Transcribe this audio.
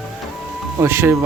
Ua si.